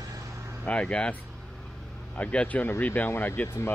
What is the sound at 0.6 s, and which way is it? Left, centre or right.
Speech, left.